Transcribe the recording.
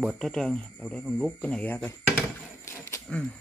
Bịch hết trơn, đâu để con rút cái này ra coi.